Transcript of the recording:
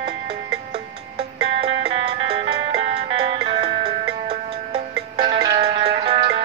(no speech)